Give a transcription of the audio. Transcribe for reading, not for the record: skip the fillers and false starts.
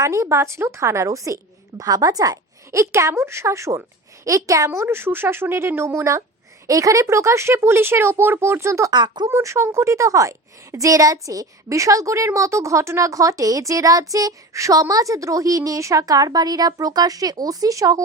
প্রাণে বাঁচল থানার ওসি। ভাবা যায়, এ কেমন শাসন, এ কেমন সুশাসনের নমুনা? এখানে প্রকাশ্যে পুলিশের ওপর পর্যন্ত আক্রমণ সংঘটিত হয়। যে রাজ্যে বিশালগড়ের মতো ঘটনা ঘটে, যে রাজ্যে সমাজদ্রোহী নেশা কারবারিরা প্রকাশ্যে ওসি সহ